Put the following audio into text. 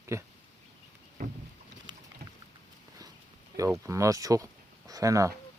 Gel. Ya bunlar çok fena.